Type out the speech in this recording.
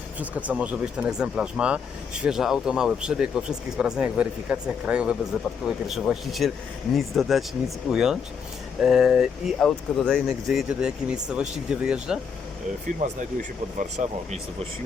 Wszystko, co może być, ten egzemplarz ma. Świeże auto, mały przebieg, po wszystkich sprawdzeniach, weryfikacjach, krajowy, bezwypadkowy, pierwszy właściciel. Nic dodać, nic ująć. I autko dodajmy, gdzie jedzie, do jakiej miejscowości, gdzie wyjeżdża? Firma znajduje się pod Warszawą w miejscowości